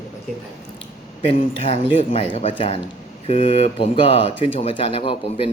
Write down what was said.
ในประเทศไทยครับ เป็นทางเลือกใหม่ครับอาจารย์ คือผมก็ชื่นชมอาจารย์นะเพราะผมเป็น